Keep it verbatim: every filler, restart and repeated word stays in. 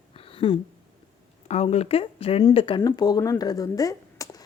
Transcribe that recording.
அவங்களுக்கு ரெண்டு கண்ணும் போகணுன்றது வந்து.